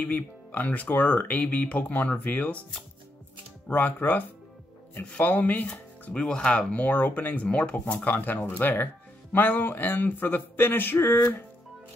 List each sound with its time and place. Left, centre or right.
0.0 s speech: left
3.6 s speech: left
5.2 s speech: left
6.1 s speech: centre
6.7 s speech: left
7.4 s speech: left